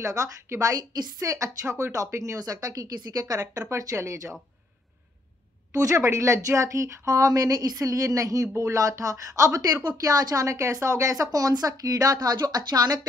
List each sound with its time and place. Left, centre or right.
0.0 s a woman's voice: right
2.3 s a woman's voice: right
5.7 s a woman's voice: right